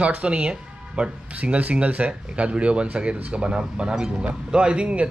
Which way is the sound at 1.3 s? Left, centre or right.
Right.